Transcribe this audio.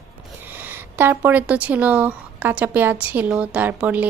তারপরে তো ছিল কাঁচা পেঁয়াজ ছিল, তারপর।